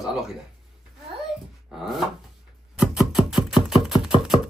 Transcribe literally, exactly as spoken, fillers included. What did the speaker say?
Alohida. Ha?